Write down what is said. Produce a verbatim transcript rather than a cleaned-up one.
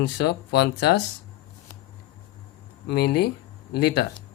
তিনশো পঞ্চাশ মিলি লিটার।